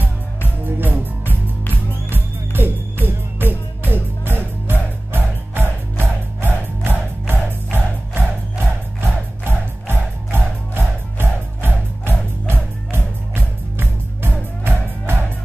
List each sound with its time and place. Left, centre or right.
0.7 s music: right